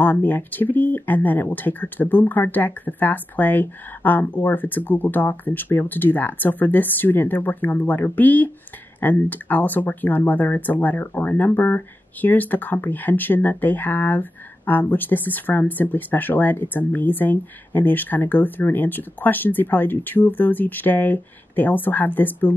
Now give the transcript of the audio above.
On the activity, and then it will take her to the Boom Card deck, the fast play, or if it's a Google Doc, then she'll be able to do that. So for this student, they're working on the letter B and also working on whether it's a letter or a number. Here's the comprehension that they have, which this is from Simply Special Ed. It's amazing. And they just kind of go through and answer the questions. They probably do 2 of those each day. They also have this Boom